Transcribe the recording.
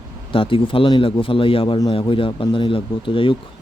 তাঁতিগু ফালানি লাগবো, ফালাইয়া আবার নয়া কইরা বান্ধানি লাগবো। তো যাই হোক।